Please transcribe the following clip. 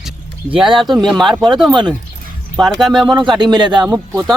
જ્યાં તો મેં માર પડ્યો તો મને પારકા મહેમાનો કાઢી મેલ્યા હતા. અમુક પોતાનું.